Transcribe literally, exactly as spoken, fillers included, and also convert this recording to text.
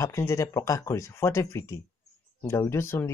ভাৱখিনি যেতিয়া প্ৰকাশ কৰিছে, "What a pity the widows only."